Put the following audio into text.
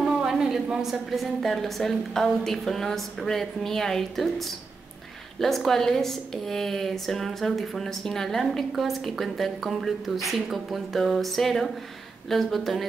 Como van, hoy les vamos a presentar los audífonos Redmi AirDots, los cuales son unos audífonos inalámbricos que cuentan con Bluetooth 5.0. Los botones